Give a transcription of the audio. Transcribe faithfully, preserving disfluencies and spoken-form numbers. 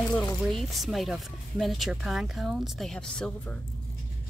Little wreaths made of miniature pine cones. They have silver.